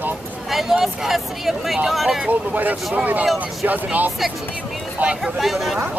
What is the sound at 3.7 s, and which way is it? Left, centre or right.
Speech, right.